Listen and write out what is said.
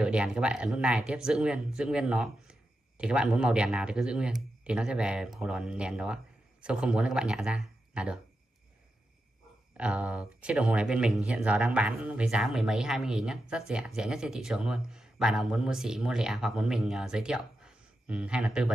Đổi đèn thì các bạn ấn nút này tiếp, giữ nguyên nó. Thì các bạn muốn màu đèn nào thì cứ giữ nguyên thì nó sẽ về màu đèn đó. Xong không muốn thì các bạn nhả ra là được. Chiếc đồng hồ này bên mình hiện giờ đang bán với giá mười mấy 20 nghìn nhé, rất rẻ, rẻ nhất trên thị trường luôn. Bạn nào muốn mua sỉ mua lẻ hoặc muốn mình giới thiệu hay là tư vấn.